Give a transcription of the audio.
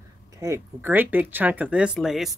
Okay, great big chunk of this lace.